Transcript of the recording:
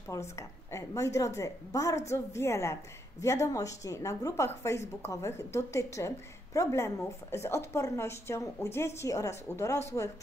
Polska. Moi drodzy, bardzo wiele wiadomości na grupach facebookowych dotyczy problemów z odpornością u dzieci oraz u dorosłych.